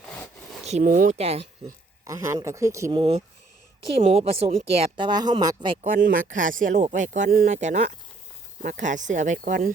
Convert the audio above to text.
ขี้หมูจ้ะ อาหารก็คือขี้หมู ขี้หมูผสมแกบแต่ว่าเฮาหมักไว้ก่อนหมักขาเชื้อโรคไว้ก่อนเนาะจ้ะเนาะ หมักขาเชื้อไว้ก่อน